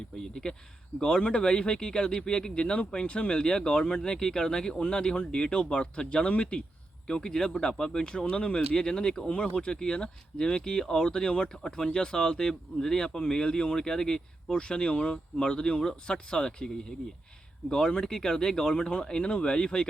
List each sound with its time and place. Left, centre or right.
0.4 s speech: left
7.1 s speech: centre
8.3 s speech: left